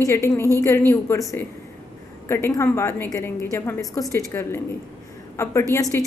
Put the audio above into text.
Shutting नहीं करनी ऊपर से, कटिंग हम बाद में करेंगे जब हम इसको स्टिच कर लेंगे। अब पट्टियाँ स्टिच।